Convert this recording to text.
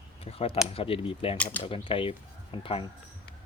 ค่อยๆตัดนะครับอย่าบีบแรงครับเดี๋ยวกรรไกรมันพัง